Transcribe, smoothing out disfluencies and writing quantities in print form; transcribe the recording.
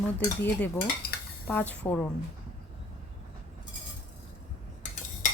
মধ্যে দিয়ে দেব 5 ফোড়ন।